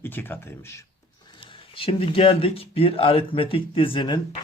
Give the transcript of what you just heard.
2 katıymış. Şimdi geldik bir aritmetik dizinin.